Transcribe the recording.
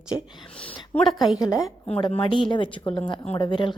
உங்களோட கைகளை உங்களோட மடியில் வச்சுக்கொள்ளுங்க. உங்களோட விரல்.